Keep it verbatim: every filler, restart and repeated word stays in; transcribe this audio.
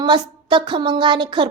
मस्त खमंग आणि खर.